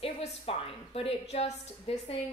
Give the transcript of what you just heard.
It was fine, but this thing